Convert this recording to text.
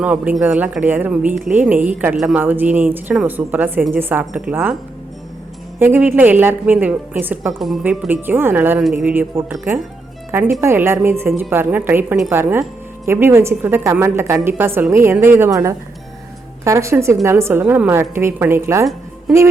அப்படிங்கிறதெல்லாம் கிடையாது. நம்ம வீட்டிலேயே நெய், கடலை மாவு, ஜீனி இருந்துச்சுட்டு நம்ம சூப்பராக செஞ்சு சாப்பிட்டுக்கலாம். எங்கள் வீட்டில் எல்லாருக்குமே இந்த மைசூர் பாக்கு ரொம்பவே பிடிக்கும். அதனால தான் நான் இந்த வீடியோ போட்டிருக்கேன். கண்டிப்பாக எல்லாருமே இது செஞ்சு பாருங்கள், ட்ரை பண்ணி பாருங்கள். எப்படி வந்துச்சுங்கிறத கமெண்ட்டில் கண்டிப்பாக சொல்லுங்கள். எந்த விதமான கரெக்ஷன்ஸ் இருந்தாலும் சொல்லுங்கள், நம்ம ரெக்டிஃபை பண்ணிக்கலாம். இந்த.